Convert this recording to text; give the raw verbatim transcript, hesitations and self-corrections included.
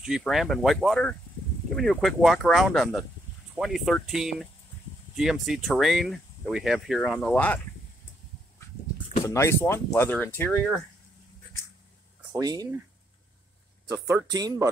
Jeep Ram in Whitewater, giving you a quick walk around on the twenty thirteen G M C Terrain that we have here on the lot. It's a nice one, leather interior, clean. It's a thirteen, but